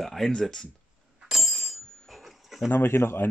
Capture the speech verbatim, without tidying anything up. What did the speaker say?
Einsetzen. Dann haben wir hier noch einen.